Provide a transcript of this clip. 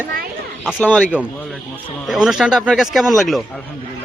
আসসালামু আলাইকুম। এই অনুষ্ঠানটা আপনার কাছে কেমন লাগলো? আলহামদুলিল্লাহ।